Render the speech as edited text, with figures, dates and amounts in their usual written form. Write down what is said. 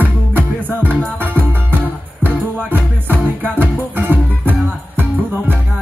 Tudo me pensando na lapada dela. Eu tô aqui pensando em cada movimento dela. Tu não pega.